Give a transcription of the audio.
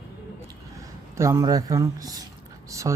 তো আমরা এখন 6।